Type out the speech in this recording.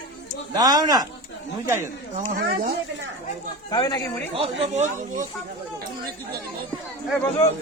দাও না, মুড়ি চাই। খাবে নাকি মুড়ি? বসো।